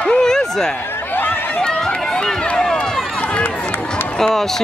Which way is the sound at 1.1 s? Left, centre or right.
Left.